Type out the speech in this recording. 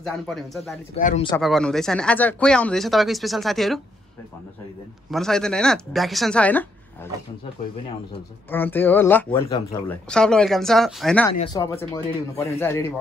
जानुपर्ने हुन्छ। दाइले चाहिँ पुरा रुम सफा गर्नु हुँदैछ। अनि आज कोही आउनु हुँदैछ तपाईँको स्पेसल साथीहरू? भन्न सकिँदैन। भन्न सकिँदैन होइन, भ्याकेसन छ होइन? भ्याकेसन छ, कोही पनि आउन सक्छ। त्यही हो। ल welcome सबलाई, सबलाई welcome छ होइन। अनि सो अब चाहिँ म रेडी हुनुपर्ने हुन्छ, रेडी।